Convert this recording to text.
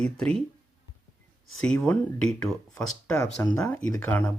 D3, C1, D2. First option தான் இதுக்கான.